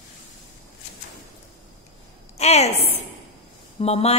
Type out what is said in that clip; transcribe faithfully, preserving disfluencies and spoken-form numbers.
S. Mama.